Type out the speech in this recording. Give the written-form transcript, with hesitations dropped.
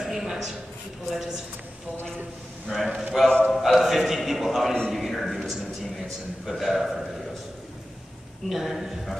Pretty much people are just falling. Right. Well, out of the 15 people, how many did you interview as new teammates and put that up for videos? None.